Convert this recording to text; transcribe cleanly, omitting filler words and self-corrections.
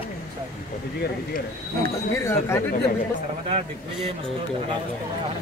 సర్వదా దిగ్విజయమస్తు.